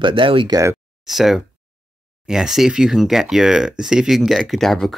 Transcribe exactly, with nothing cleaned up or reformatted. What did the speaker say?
But there we go. So yeah, see if you can get your see if you can get Kadabra.